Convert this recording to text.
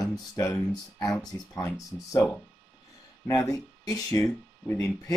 Stones, ounces, pints, and so on. Now the issue with